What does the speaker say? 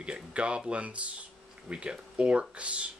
We get goblins, we get orcs.